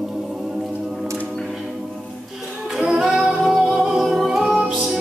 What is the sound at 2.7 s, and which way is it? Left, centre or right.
Singing, centre.